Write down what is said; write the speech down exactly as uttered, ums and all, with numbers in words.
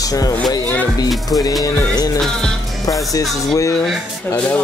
Shrimp waiting to be put in in the process as well. Oh, that